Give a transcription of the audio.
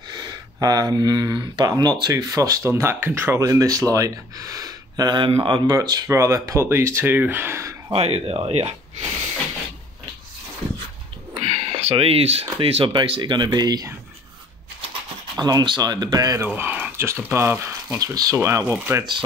But I'm not too fussed on that controlling this light. I'd much rather put these two, yeah. So these are basically going to be alongside the bed or just above once we sort out what bed